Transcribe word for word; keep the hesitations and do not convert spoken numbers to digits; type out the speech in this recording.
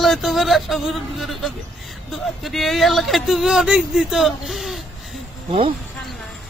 তোমার আশা পূরণ করুক, আমি দোয়া করি। এই এলাকায় তুমি অনেক দিত। হুম।